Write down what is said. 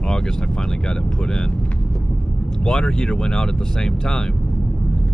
August, I finally got it put in. Water heater went out at the same time.